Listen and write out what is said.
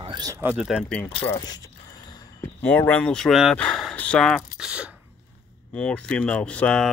Other than being crushed. More Reynolds wrap, socks, more female socks.